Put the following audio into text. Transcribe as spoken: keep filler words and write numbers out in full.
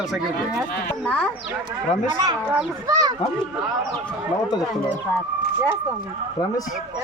సైకిల్కి ప్రామిస్? నవ్వుతా చెప్తున్నా. ప్రామిస్.